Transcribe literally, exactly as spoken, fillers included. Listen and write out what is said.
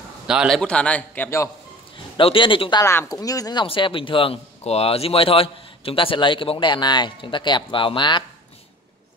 Rồi lấy bút thần đây, kẹp vô. Đầu tiên thì chúng ta làm cũng như những dòng xe bình thường của Jimway thôi. Chúng ta sẽ lấy cái bóng đèn này, chúng ta kẹp vào mát.